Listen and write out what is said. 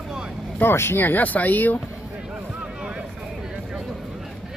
Tochinha já saiu.